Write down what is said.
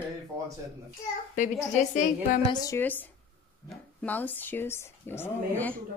Baby, did you see Grandma's shoes? Mouse shoes. You see? Yeah.